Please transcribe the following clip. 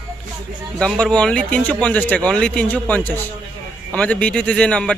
দাম পড়বো অনলি 350 টাকা, অনলি 350। আমাদের ভিডিওতে যে নাম্বার।